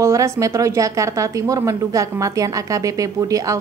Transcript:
Polres Metro Jakarta Timur menduga kematian AKBP Budi.